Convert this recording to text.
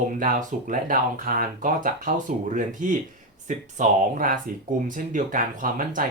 ม ดาวศุกร์และดาวอังคารก็จะเข้าสู่เรือนที่ 12 ราศีกุมเช่นเดียวกันความมั่นใจ